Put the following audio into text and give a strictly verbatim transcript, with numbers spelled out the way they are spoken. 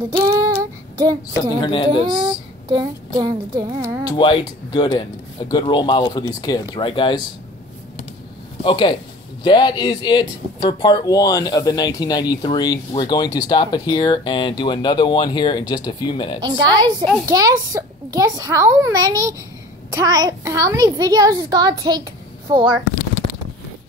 Something Hernandez. Dwight Gooden. A good role model for these kids, right, guys? Okay, that is it for part one of the nineteen ninety-three. We're going to stop it here and do another one here in just a few minutes. And guys, guess guess how many time how many videos it's gonna take for.